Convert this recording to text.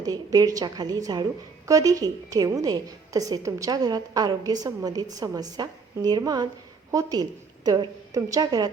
बेडच्या खाली झाडू कधीही ठेवू नये. तसे तुमच्या घरात आरोग्य संबंधित समस्या निर्माण होतील. तर तुमच्या घरात.